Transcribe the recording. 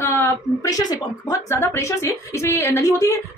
Pressure से pump, बहुत ज्यादा प्रेशर से इसमें नली होती है।